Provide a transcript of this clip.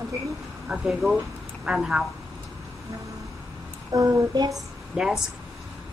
Ok, good. Bàn học. A desk. Desk.